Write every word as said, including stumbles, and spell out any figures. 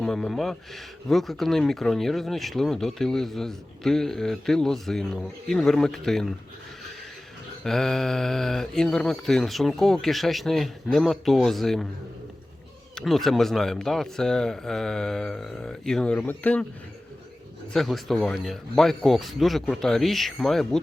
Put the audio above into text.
М М А, викликаний мікроорганізмами, чутливими до тилозину. Інвермектин. Е, інвермектин, шлунково-кишечні нематози. Ну, це ми знаємо, да? Це е, івермектин, це глистування. Байкокс, дуже крута річ, має бути.